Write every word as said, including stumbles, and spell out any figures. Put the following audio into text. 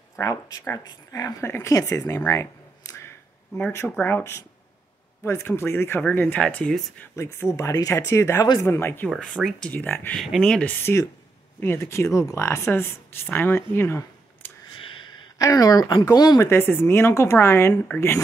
Grouch, Grouch, I can't say his name right. Marshall Grouch was completely covered in tattoos, like full body tattoo. That was when like you were a freak to do that. And he had a suit. He had the cute little glasses, silent, you know. I don't know where I'm going with this is me and Uncle Brian are getting